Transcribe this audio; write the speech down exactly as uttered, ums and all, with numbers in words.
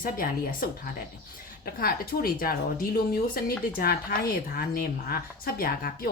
ဆပ်ပြာလေးကစုပ်ထားတတ်တယ်တခါတချို့တွေကြတော့ဒီလိုမျိုးစနစ်တကျထားရဲ့သားနဲ့မှာဆပ်ပြာကပျော့။